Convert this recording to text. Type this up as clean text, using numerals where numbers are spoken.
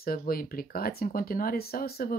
Să vă implicați în continuare sau să vă